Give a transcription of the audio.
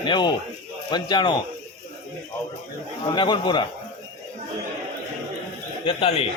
90, 95, તમને કોણ પૂરા? 43.